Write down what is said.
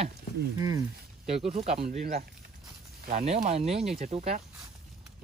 Ừ. Trừ cái thuốc cầm mình riêng ra là nếu như xịt thuốc cát.